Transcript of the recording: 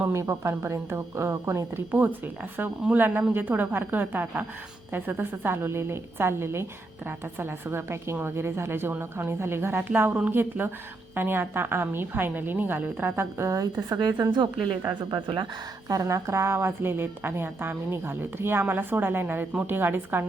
Mummy पप्पांपर्यंत कोणीतरी पोहोचवेल असं मुलांना म्हणजे थोडंफार कळतं आता. त्याचं तसं चालवलेले चाललेले. तर आता चला, सगळं पॅकिंग वगैरे झालं, जेवणं खावणी झाले, घरातलं आवरून घेतलं आणि आता आम्ही फायनली निघालो. तर आता इथं सगळेजण झोपलेले आहेत आजूबाजूला, कारण 11 वाजलेले आहेत आणि आता आम्ही निघालो. तर हे आम्हाला सोडायला येणार आहेत, मोठी गाडीच काढणार.